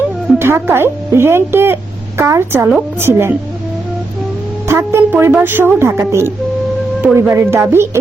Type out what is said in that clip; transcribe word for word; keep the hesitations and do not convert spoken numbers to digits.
ঢাকায় রেন্টে কার চালক ছিলেন, থাকতেন পরিবার সহ ঢাকাতেই। পরিবারের দাবি।